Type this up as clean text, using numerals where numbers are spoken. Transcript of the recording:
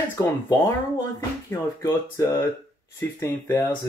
It's gone viral, I think. I've got 15,000.